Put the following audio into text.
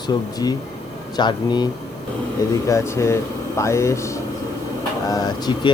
সবজি, চাটনি, এদিকে আছে পায়েস, চিকেন।